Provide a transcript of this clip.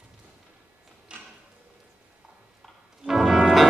(no speech)